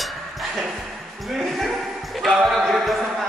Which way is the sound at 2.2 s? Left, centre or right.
Centre.